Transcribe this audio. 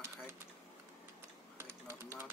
High, high normal.